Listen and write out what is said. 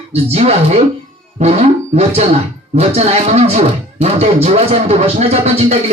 जो जीव आहे म्हणून वचन आहे, वचन आहे म्हणून जीव आहे. म्हणून त्या जीवाच्या आणि त्या वचनाची आपण चिंता केली.